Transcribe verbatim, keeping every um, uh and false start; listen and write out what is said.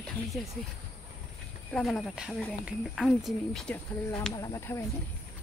थांनाय जायासै, लामा लामा थाबायबाय। ओंखायनो आं दिनै भिडिअ खालि लामा लामा थाबायनाय।